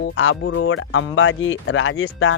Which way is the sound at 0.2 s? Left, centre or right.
Left.